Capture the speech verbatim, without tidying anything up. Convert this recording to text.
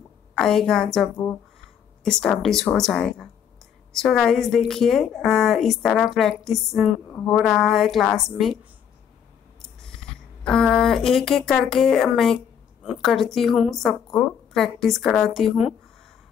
आएगा जब वो इस्टेब्लिश हो जाएगा। सो गाइस देखिए इस तरह प्रैक्टिस हो रहा है क्लास में। एक एक करके मैं करती हूँ, सबको प्रैक्टिस कराती हूँ।